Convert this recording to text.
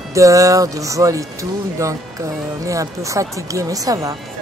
D'heures, de vol et tout. Donc on est un peu fatigué, mais ça va.